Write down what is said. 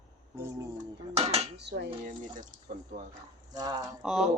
มี ต้องหาช่วย มีแต่ส่วนตัวครับ อ๋อ